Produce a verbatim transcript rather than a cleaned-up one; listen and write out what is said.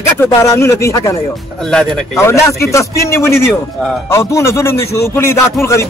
ګټو بارانونه کوي، حق نه یو. الله دې نه کوي. او لاس کې تسپین نیولې دي او دونه ظلم دې شروع کړی، دا ټول غریب.